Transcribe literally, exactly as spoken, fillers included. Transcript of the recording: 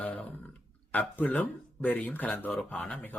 ஆப்பிளும் பெரியும் கலந்த ஒரு பானம். மிக.